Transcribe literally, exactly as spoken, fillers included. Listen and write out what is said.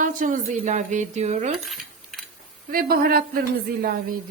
Salçamızı ilave ediyoruz ve baharatlarımızı ilave ediyoruz.